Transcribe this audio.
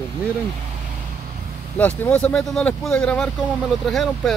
Miren, lastimosamente no les pude grabar cómo me lo trajeron, pero